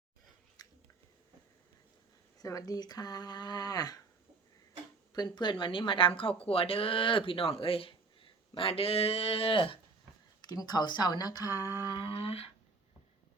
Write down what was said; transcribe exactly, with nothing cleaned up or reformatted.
สวัสดีค่ะ เพื่อนๆวันนี้มาดามเข้าครัวเด้อพี่น้องเอ้ย มาเด้อ กินข้าวเช้านะคะ